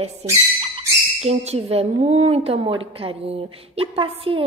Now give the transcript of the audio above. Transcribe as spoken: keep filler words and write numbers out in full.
Quem tiver muito amor e carinho e paciência.